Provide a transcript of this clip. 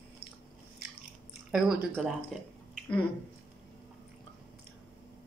Ay, ito kalahati.